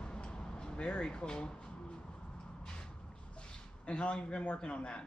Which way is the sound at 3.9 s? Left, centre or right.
Left.